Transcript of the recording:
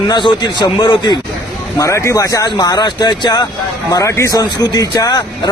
50 होतील, 100 होतील. मराठी भाषा आज महाराष्ट्राच्या मराठी संस्कृतीच्या.